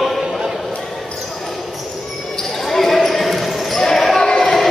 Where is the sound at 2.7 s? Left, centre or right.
Centre.